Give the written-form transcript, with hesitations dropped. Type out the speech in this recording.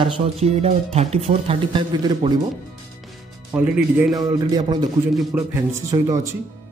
400 ଅଛି। ଏଇଟା 34, 35 ଭିତରେ ପଡ଼ିବ। Already design already ଆପଣ ଦେଖୁଛନ୍ତି, ପୁରା ଫ୍ୟାନ୍ସି ସହିତ ଅଛି।